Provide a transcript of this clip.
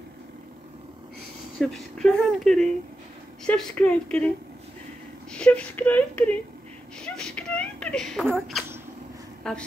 Subscribe करें, subscribe करें, subscribe करें, सब्सक्राइब करें। आप।